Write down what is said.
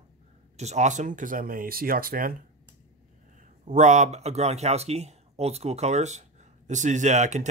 which is awesome because I'm a Seahawks fan. Rob Gronkowski, old school colors. This is